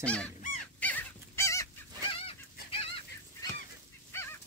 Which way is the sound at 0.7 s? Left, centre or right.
Centre.